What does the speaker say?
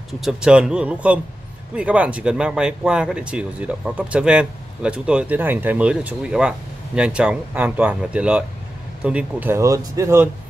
Trục chập chờn lúc được lúc không. Quý vị các bạn chỉ cần mang máy qua các địa chỉ của didongcaocap.vn là chúng tôi tiến hành thay mới được cho quý vị các bạn, nhanh chóng, an toàn và tiện lợi. Thông tin cụ thể hơn, chi tiết hơn.